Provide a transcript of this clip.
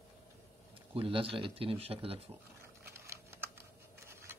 كل الأزرق التاني بالشكل ده لفوق.